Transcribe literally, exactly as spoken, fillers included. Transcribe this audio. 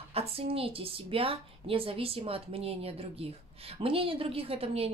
Оцените себя независимо от мнения других. Мнение других – это мнение.